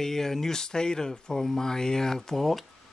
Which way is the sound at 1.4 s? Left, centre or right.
Centre.